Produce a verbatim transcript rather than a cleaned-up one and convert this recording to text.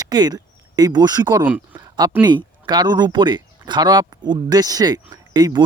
আজকের এই বশীকরণ আপনি কারোর উপরে খারাপ উদ্দেশ্যে এই।